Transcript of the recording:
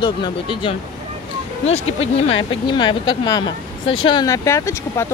Удобно будет, идем. Ножки поднимай, поднимай, вот как мама. Сначала на пяточку, потом.